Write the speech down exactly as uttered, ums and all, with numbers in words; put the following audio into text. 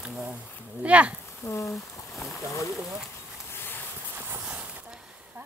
Yeah. Ừ.